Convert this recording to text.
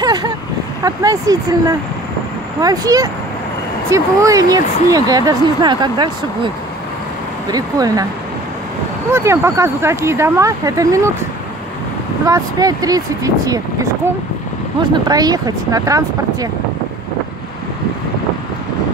Относительно. Вообще тепло и нет снега. Я даже не знаю, как дальше будет. Прикольно. Вот я вам показываю, какие дома. Это минут 25-30 идти пешком. Можно проехать на транспорте.